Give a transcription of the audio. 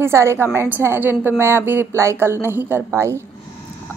सारे कमेंट्स हैं जिन पे मैं अभी रिप्लाई कल नहीं कर पाई।